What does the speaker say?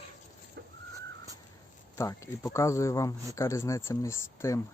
Так, і показую вам, яка різниця між тим.